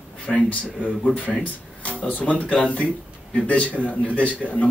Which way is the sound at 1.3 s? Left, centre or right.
Centre.